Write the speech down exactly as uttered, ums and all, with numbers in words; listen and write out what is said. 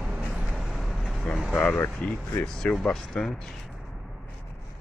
Plantaram aqui, cresceu bastante.